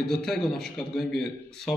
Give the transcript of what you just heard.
Do tego na przykład gołębie słabo.